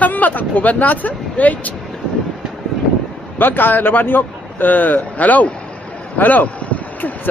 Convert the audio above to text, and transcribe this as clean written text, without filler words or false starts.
ሰመጠ እኮ በእናትህ እጭ። በቃ ለማንኛውም hello hello።